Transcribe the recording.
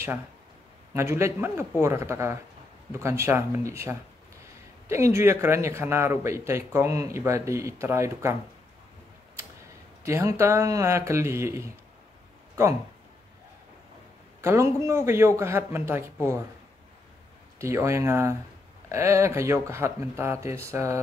Sha. Nga ju leit man ka por ha kata ka dukan sha ban dih sha. Te ngin ju ïakren ïakhana ruh bad itai i kong iba dei i trai dukan. Te hangta nga kylli ïa i, "Kong, ka long kumno ka ïew ka hat mynta ki por?" Te i ong ïa nga, "Ka ïew ka hat mynta te sir,